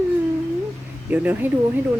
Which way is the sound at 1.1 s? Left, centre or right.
Right.